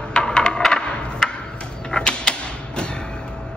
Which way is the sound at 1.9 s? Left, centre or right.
Left.